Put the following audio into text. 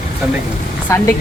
சண்டைக்கு.